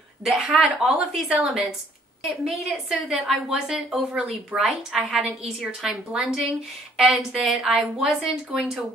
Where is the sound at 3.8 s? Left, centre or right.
Centre.